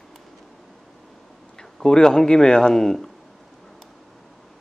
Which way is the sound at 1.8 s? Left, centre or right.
Centre.